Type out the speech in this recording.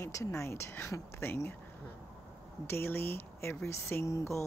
To night thing. Daily, every single.